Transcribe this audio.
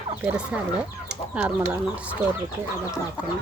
பெருசாக இல்லை, நார்மலான ஒரு ஸ்டோர் இருக்குது, அதை பார்க்கணும்.